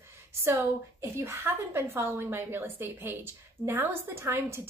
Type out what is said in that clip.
So if you haven't been following my real estate page, now's the time to